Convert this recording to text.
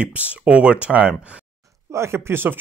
Over time, like a piece of